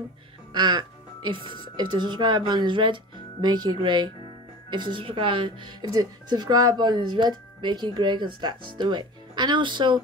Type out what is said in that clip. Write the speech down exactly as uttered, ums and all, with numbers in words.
Uh, if if the subscribe button is red, make it grey. If the subscribe if the subscribe button is red, make it grey, because that's the way. And also.